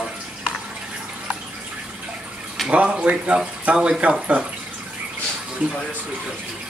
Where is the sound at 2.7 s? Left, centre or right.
Right.